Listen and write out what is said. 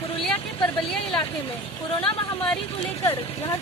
पुरुलिया के परबलिया इलाके में कोरोना महामारी को लेकर यहाँ।